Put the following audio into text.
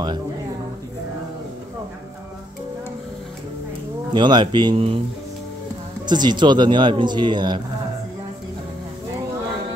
牛奶冰，自己做的牛奶冰淇淋。